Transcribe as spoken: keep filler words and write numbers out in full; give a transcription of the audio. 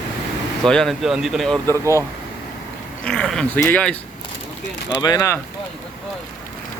So ayan, andito, andito na yung order ko. Sige guys. Okay. Bye-bye na. Good boy, good boy.